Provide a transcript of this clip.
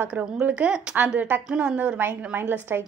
பார்க்குற உங்களுக்கு அந்த டக்குன்னு வந்து ஒரு மைண்டில் ஸ்ட்ரைக்.